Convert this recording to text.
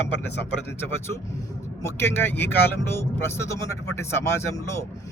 నంబర్ని సంప్రదించవచ్చు. ముఖ్యంగా ఈ కాలంలో ప్రస్తుతం ఉన్నటువంటి సమాజంలో